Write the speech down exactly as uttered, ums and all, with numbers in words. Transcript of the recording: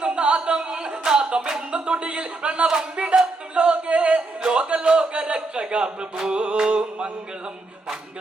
നാദം നാദമെന്നു തുടിയിൽ പ്രണവം വിടർത്തും ലോകേ ലോക ലോക രക്ഷക പ്രഭു മംഗളം. മംഗളം.